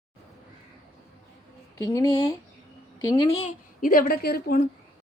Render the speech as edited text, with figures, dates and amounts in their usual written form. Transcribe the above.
കിങ്ങിണിയേ, കിങ്ങിണിയേ, ഇതെവിടെ കയറി പോണു?